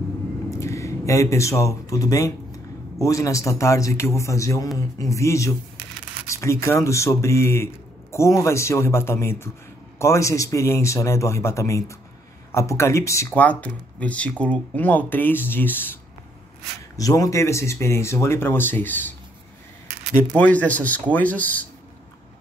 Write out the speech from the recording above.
E aí pessoal, tudo bem? Hoje nesta tarde aqui eu vou fazer um vídeo explicando sobre como vai ser o arrebatamento, qual vai ser a experiência, né, do arrebatamento. Apocalipse 4, versículo 1 ao 3 diz: João teve essa experiência, eu vou ler para vocês. Depois dessas coisas,